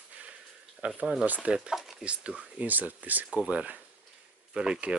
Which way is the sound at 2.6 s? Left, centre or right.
Right.